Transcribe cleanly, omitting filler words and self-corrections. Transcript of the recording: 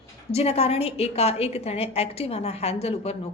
જેના કારણે એકાએક તેણે એક્ટિવાના હેન્ડલ ઉપરનો